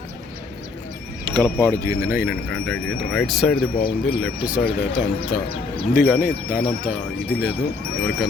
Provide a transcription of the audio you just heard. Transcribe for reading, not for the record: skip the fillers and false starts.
కలపాడు చెందిన ఈయనని కాంటాక్ట్ చేయండి. రైట్ సైడ్ది బాగుంది, లెఫ్ట్ సైడ్ది అయితే అంత ఉంది కానీ దానంత ఇది లేదు. ఎవరికైనా.